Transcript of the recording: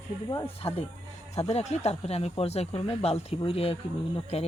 দেবো ছাদে। ছাদে রাখলে তারপরে আমি পর্যায়ক্রমে বালতি বইরে কি বিভিন্ন ক্যারেট।